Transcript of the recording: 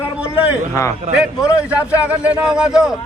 बोल रहे। हाँ। रेट बोलो हिसाब से, अगर लेना होगा तो।